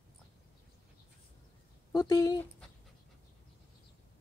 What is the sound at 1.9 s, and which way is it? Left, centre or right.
Speech, centre.